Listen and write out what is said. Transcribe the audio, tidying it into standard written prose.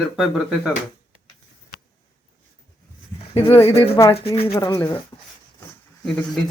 ರೂಪಾಯಿ ಬರ್ತೈತೆ ಅದು. ಇದು ಭಾಳ ಬರಲ್ಲ ಇದು. ಇದಕ್ಕೆ.